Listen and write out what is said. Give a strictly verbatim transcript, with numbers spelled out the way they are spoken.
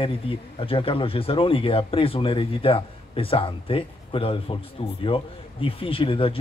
Meriti a Giancarlo Cesaroni, che ha preso un'eredità pesante, quella del Folk Studio, difficile da gestire.